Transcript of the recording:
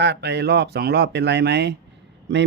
าดไปรอบสองรอบเป็นไรไหม ไม่